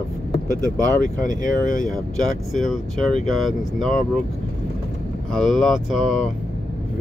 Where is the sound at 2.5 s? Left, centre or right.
Centre.